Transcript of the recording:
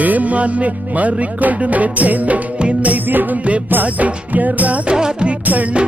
மானே மறி கொழுந்தே தேனே தின்னை விருந்தே பாடி ராசாத்தி.